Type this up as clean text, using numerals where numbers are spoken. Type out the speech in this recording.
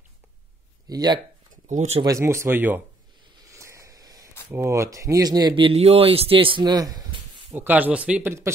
Я лучше возьму свое. Вот. Нижнее белье, естественно. У каждого свои предпочтения.